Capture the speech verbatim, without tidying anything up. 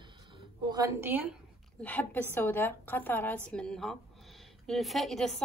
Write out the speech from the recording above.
وغندير الحبة السوداء قطرات منها للفائدة.